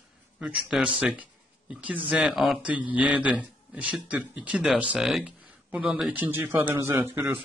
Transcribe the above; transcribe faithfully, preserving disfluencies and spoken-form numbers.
üç dersek, iki z artı y de eşittir iki dersek, buradan da ikinci ifademizi evet görüyorsunuz.